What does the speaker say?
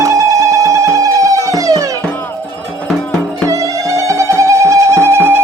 (no speech)